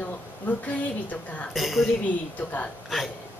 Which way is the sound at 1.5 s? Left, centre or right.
Centre.